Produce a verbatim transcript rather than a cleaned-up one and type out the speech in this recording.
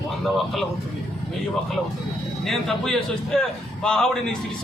వంద ఒక్కలు అవుతుంది, వెయ్యి ఒక్కలు అవుతుంది. నేను తప్పు చేసి వస్తే మా ఆవిడ నీ.